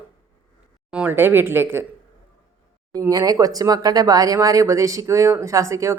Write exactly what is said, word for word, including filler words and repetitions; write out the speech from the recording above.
മോളുടെ വീട്ടിലേക്ക്. ഇങ്ങനെ കൊച്ചുമക്കളുടെ ഭാര്യമാരെ ഉപദേശിക്കുകയോ ശാസിക്കുകയോ.